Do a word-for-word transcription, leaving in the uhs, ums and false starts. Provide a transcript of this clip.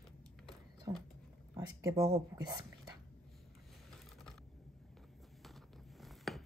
그래서 맛있게 먹어보겠습니다.